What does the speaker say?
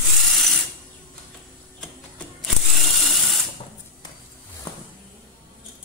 (no speech)